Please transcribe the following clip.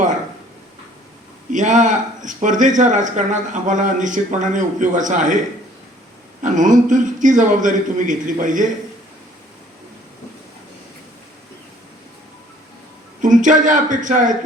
या स्पर्धेच्या राजकारणात आम्हाला निश्चितपणाने उपयोगाचा आहे आणि म्हणून ती जबाबदारी तुम्ही घेतली पाहिजे. तुमच्या ज्या अपेक्षा आहेत.